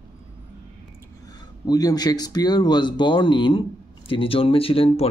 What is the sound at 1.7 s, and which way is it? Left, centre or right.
Speech, centre.